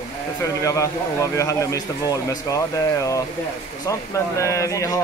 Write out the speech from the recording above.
Selvfølgelig, nå var vi jo heldige å miste Vold med skade og sånt, men vi har.